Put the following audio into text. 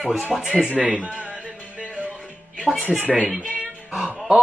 Voice, what's his name? What's his name?